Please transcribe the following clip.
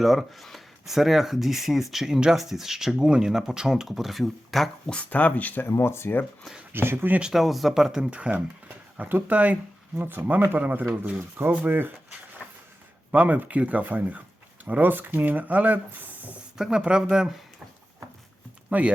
W seriach DC czy Injustice szczególnie na początku potrafił tak ustawić te emocje, że się później czytało z zapartym tchem. A tutaj, no co, mamy parę materiałów dodatkowych, mamy kilka fajnych rozkmin, ale tak naprawdę no.